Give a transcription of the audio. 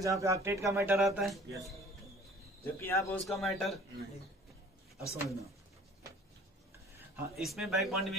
जहाँ पे ऑक्टेट का मैटर आता है, जबकि यहाँ पे उसका मैटर। अब समझना, हाँ, इसमें बैक बॉन्डिंग।